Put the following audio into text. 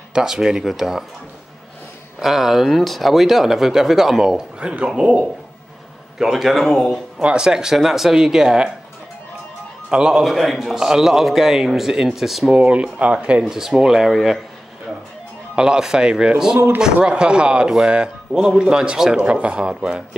That's really good, that. And are we done? Have we got them all? I think we've got them all. Got to get them all. Well, that's excellent. That's how you get a lot of games into small arcade, into small area. Yeah. A lot of favourites. The one I would like proper hardware. The one I would like 90% proper hardware.